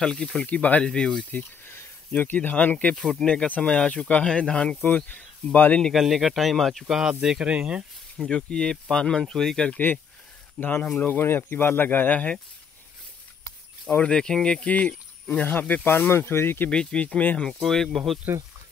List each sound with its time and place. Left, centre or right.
0.0 s speech: centre
0.5 s speech: left
1.7 s a sound: left
2.3 s speech: left
3.0 s speech: centre
3.4 s speech: left
4.8 s speech: left
5.9 s speech: centre
8.3 s speech: centre
10.6 s speech: left
14.0 s speech: centre; by 16.7 s left
16.7 s speech: centre
17.5 s speech: centre